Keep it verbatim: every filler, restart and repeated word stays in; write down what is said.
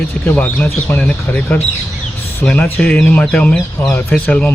છે કે વાઘના છે, પણ એને ખરેખર શેના છે એની માટે અમે એફએસએલમાં.